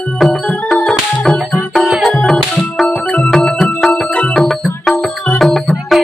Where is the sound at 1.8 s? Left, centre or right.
Centre.